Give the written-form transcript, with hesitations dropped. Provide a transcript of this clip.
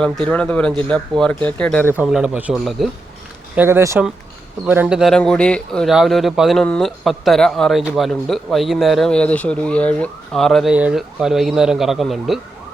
തിരുവനന്തപുരം ജില്ല Poovar KK dairy ഫാമിലാണ് പശു ഉള്ളത്. ഏകദേശം ഇപ്പോൾ രണ്ട് നേരം കൂടി രാവിലെ ഒരു 11, 10:30 ആ റേഞ്ച് പാലുണ്ട്. വൈകുന്നേരം ഏകദേശം ഒരു 7, 6:30, 7 പാൽ വൈകുന്നേരം കറക്കുന്നുണ്ട്.